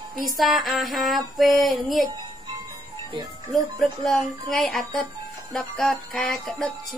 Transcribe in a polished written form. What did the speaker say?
ពិសាអាហារពេលល្ងាច លុះព្រឹកឡើងថ្ងៃអាទិត្យ10កើតខែកត្តិក។